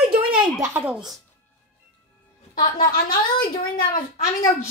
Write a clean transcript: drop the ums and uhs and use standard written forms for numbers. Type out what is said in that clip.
Doing any battles. No, I'm not really doing that much. I mean, no.